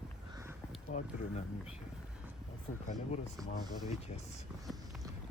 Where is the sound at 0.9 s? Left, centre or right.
Left.